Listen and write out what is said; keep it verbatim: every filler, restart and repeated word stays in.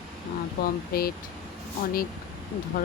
Pomfret, অনেক ধরনের।